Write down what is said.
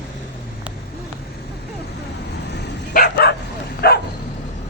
(no speech)